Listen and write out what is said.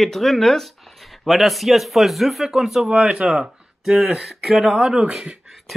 Hier drin ist, weil das hier ist voll süffig und so weiter. Keine Ahnung.